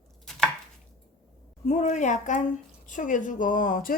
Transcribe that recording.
물을 약간 축여주고.